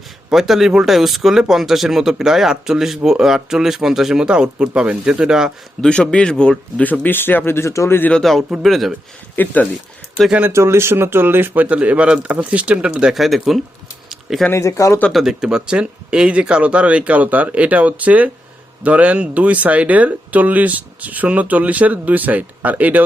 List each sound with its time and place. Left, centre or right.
0.3 s speech: centre; by 5.2 s right
5.2 s speech: centre
5.9 s speech: centre
7.0 s speech: left
8.2 s speech: centre
9.3 s speech: left
10.5 s speech: right
13.1 s speech: centre
14.1 s a sound: centre
14.5 s speech: left
15.1 s speech: centre; by 23.0 s right